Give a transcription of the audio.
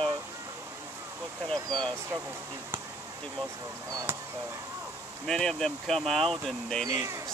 What kind of struggles do Muslims have? Many of them come out and they need.